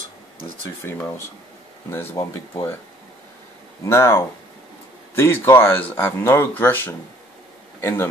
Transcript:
There's two females, and there's one big boy. Now, these guys have no aggression in them.